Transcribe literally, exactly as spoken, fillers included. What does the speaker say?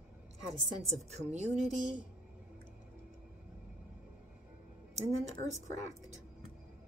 had a sense of community. And then the earth cracked.